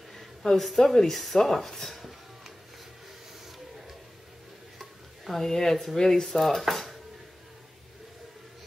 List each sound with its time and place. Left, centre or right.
0.1 s speech: centre
4.7 s stir: centre
5.4 s speech: centre